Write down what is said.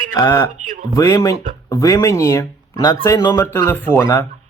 Получила. Ви мені на цей номер телефона.